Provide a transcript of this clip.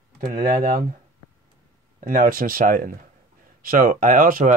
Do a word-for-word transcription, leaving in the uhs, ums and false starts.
Turn the L E D on, and now it's in cyan. So I also